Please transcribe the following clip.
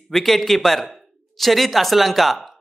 Wicket keeper Charith Asalanka.